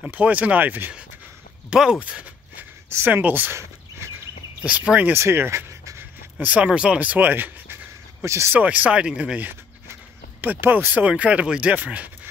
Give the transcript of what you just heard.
And poison ivy, both symbols. The spring is here and summer's on its way, which is so exciting to me, but both so incredibly different.